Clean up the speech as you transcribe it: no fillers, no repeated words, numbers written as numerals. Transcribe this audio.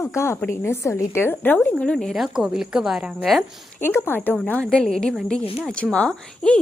அக்கா அப்படின்னு சொல்லிட்டு ரவுடிங்களும் நேராக கோவிலுக்கு வராங்க. இங்கே பார்த்தோன்னா அந்த லேடி வந்து என்ன ஆச்சுமா, ஏன்?